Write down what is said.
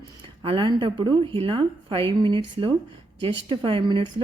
అలాంటప్పుడు ఇలా 5 మినిట్స్లో, జస్ట్ 5 మినిట్స్లో.